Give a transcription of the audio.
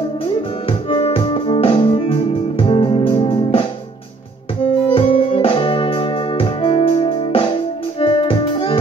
(no speech)